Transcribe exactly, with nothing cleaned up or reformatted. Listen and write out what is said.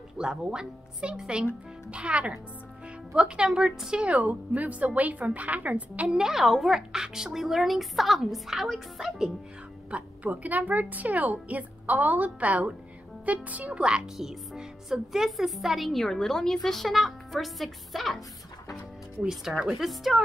Level one, same thing, patterns. Book number two moves away from patterns, and now we're actually learning songs. How exciting! But book number two is all about the two black keys. So this is setting your little musician up for success. We start with a story.